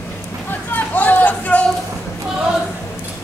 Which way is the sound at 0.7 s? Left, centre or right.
Left.